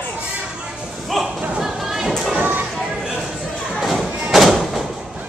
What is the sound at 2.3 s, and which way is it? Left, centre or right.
Music, right.